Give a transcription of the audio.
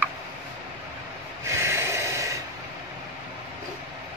(no speech)